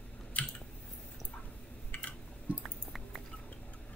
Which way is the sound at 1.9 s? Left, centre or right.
Left.